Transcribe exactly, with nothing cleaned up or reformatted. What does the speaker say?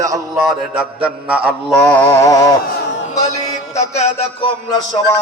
আল্লাহ রে ডাক দেন না আল্লাহ। মালিক, তাকায় দেখো আমরা সবাই।